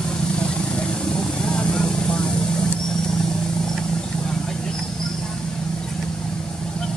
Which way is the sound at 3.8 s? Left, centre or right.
Centre.